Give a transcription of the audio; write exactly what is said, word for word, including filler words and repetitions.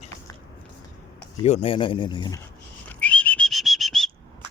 Yun, ayun, ayun, ayun, ayun.